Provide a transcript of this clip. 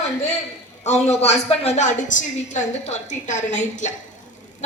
வந்து அவங்க ஹஸ்பண்ட் வந்து அடிச்சு வீட்டில் வந்து துரத்திட்டாரு நைட்ல.